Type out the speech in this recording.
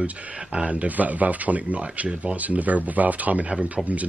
And the Valvetronic not actually advancing the variable valve timing, having problems in